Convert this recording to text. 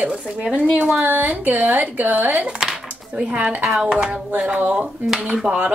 It looks like we have a new one. Good, good. So we have our little mini bottle.